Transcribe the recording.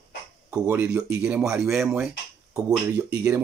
Kũguũrĩrio 2 mũhari wa 1, Kũguũrĩrio 2.